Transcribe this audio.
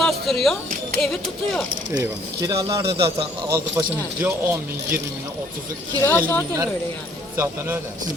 Bastırıyor, evi tutuyor. Eyvallah. Kiralar da zaten aldı başını gidiyor 10 bin, 20 bin, 30 50 Kira zaten binler. öyle yani. Zaten öyle.